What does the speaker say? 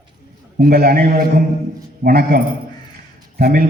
உங்கள் அனைவருக்கும் வணக்கம். தமிழ்.